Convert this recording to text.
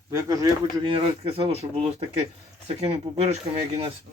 Бо я кажу, я хочу генеральське сало, щоб було з такими пупиришками, як і на.